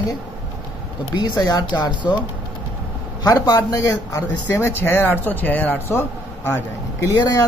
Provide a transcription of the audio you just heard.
तो 20,400 हर पार्टनर के हर हिस्से में 6,800 6,800 आ जाएंगे। क्लियर है यहाँ?